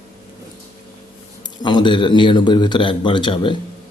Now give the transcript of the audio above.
আমাদের 99-এর ভিতরে একবার যাবে।